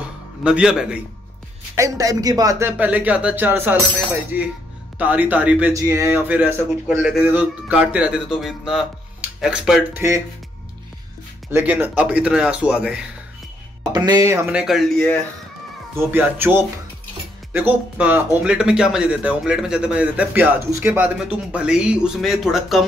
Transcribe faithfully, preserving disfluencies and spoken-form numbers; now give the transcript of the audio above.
नदियां बह गई। टाइम टाइम की बात है, पहले क्या था, चार साल में भाई जी तारी तारी पे जिए हैं या फिर ऐसा कुछ कर लेते थे तो काटते रहते थे, तो भी इतना एक्सपर्ट थे, लेकिन अब इतने आंसू आ गए। अपने हमने कर लिए दो प्याज चॉप। देखो ऑमलेट में क्या मजे देता है, ऑमलेट में ज्यादा मजे देता है प्याज। उसके बाद में तुम भले ही उसमें थोड़ा कम।